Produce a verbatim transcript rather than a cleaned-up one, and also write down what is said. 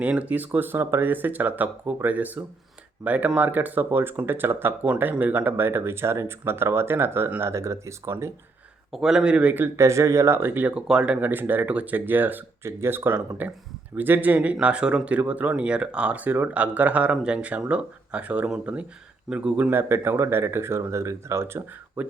నేను తీసుకొస్తున్న ప్రైజెస్ చాలా తక్కువ ప్రైజెస్. బయట మార్కెట్స్తో పోల్చుకుంటే చాలా తక్కువ ఉంటాయి. మీరు కంటే బయట విచారించుకున్న తర్వాతే నా నా దగ్గర తీసుకోండి. ఒకవేళ మీరు vehicle test drive చేయాలా, వెహికల్ యొక్క quality and condition డైరెక్ట్గా చెక్ చే చెక్ చేసుకోవాలనుకుంటే విజిట్ చేయండి. నా షోరూమ్ తిరుపతిలో near RC road, అగ్రహారం జంక్షన్లో నా షోరూమ్ ఉంటుంది. మీరు గూగుల్ మ్యాప్ పెట్టినా కూడా డైరెక్ట్గా షోరూమ్ దగ్గరికి రావచ్చు. వచ్చి.